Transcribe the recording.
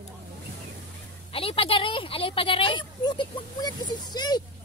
Ali pagari, ali pagari. Ay, putik, wag mo yan isi-shake.